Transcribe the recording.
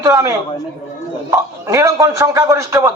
আমি নিরঙ্কুশ সংখ্যাগরিষ্ঠ।